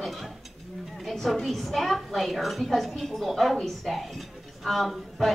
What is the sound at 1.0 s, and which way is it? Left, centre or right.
A woman's voice, centre.